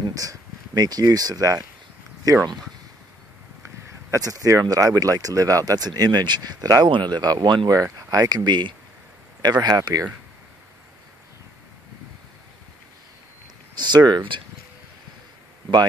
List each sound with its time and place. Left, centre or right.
0.1 s speech: right
3.6 s speech: right
5.9 s speech: right
6.9 s speech: right
8.5 s speech: right
9.4 s speech: right
13.7 s speech: right